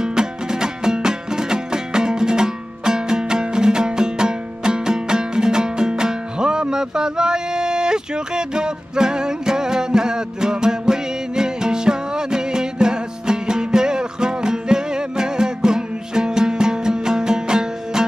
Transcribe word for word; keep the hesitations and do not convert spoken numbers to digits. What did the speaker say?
همه پروای شوخی دو رنگ ندرم وی نشانی دستی برخونده مگم شد.